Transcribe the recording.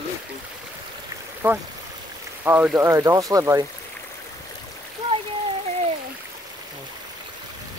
Come on. Oh, don't slip, buddy. Tiger!